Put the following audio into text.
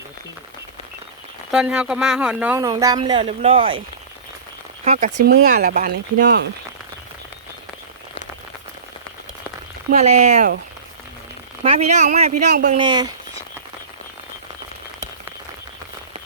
ตอนเฮาก็มาหอดน้องน้องดำแล้วเรียบร้อย เฮาก็สิเมื่อละบาดนี้พี่น้อง เมื่อแล้ว มาพี่น้องมาพี่น้องเบิ่งแน่